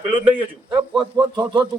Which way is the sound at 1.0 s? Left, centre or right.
Centre.